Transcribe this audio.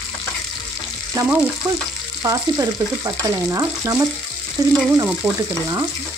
நம்ம உப்பு பாசிப்பருப்புக்கு பத்தலைன்னா நம்ம திரும்பவும் நம்ம போட்டுக்கலாம்.